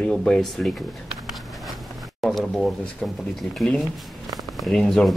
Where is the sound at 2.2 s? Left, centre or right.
Centre.